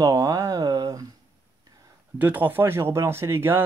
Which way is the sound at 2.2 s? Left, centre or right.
Right.